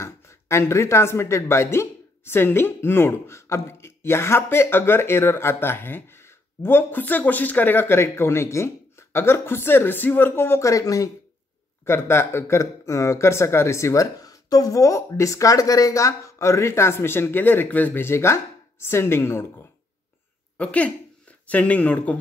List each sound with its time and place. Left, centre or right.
0.0 s speech: left
10.6 s speech: left
11.8 s speech: left
14.2 s speech: left
18.0 s speech: left
20.5 s speech: left